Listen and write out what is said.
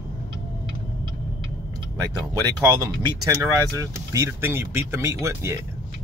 Like the, what they call them, meat tenderizers, the beater thing you beat the meat with? Yeah.